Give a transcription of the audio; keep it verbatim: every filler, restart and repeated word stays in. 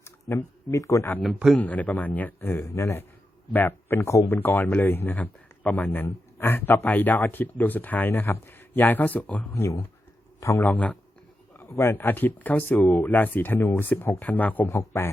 น้ำมีดโกนอาบน้ำผึ้งอะไรประมาณนี้เออนั่นแหละ แบบเป็นโครงเป็นกรมาเลยนะครับ ประมาณนั้นอ่ะต่อไปดาวอาทิตย์ดวงสุดท้ายนะครับ ย้ายเข้าสู่โอ้หิว ทองรองละ วันอาทิตย์เข้าสู่ราศีธนู สิบหก ธันวาคม หกแปด